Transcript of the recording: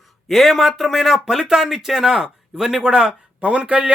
ఏ మాత్రమైనా ఫలితాన్ని ఇచ్చేనా? ఇవన్నీ కూడా పవన్ కళ్యాణ్.